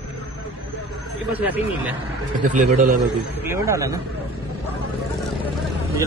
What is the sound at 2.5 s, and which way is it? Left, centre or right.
Speech, right.